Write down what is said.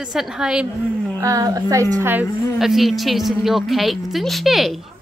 Sent home a photo of you choosing your cake, didn't she?